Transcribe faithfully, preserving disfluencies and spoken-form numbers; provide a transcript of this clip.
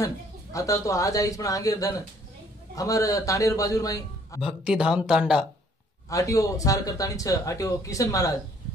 आता तो आज आईच पण आंगेर धन हमार तांडेर बाजूर माई भक्तिधाम तांडा. आरटीओ सार करतानी छ आरटीओ किशन महाराज.